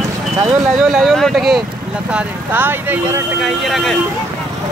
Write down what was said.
لے جاؤ، لے جاؤ، لے جاؤ لٹ کے۔ لتاں دے آ ایہدے یار ٹکائی ذرا۔